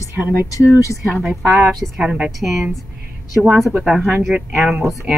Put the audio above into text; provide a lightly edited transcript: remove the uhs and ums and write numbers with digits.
She's counting by 2, she's counting by 5, she's counting by tens. She winds up with 100 animals in